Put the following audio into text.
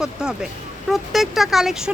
করতে হবে। প্রত্যেকটা কালেকশন।